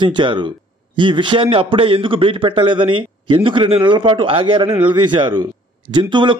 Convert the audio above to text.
ప్రశ్నించారు. ఈ విషయాన్ని అప్పుడే ఎందుకు బయట పెట్టలేదని, ఎందుకు 2 నెలల పాటు ఆగారని నిలదీశారు. జంతువుల